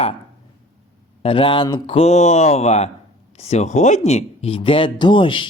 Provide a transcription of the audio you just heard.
Ранкова. Сьогодні йде дощ.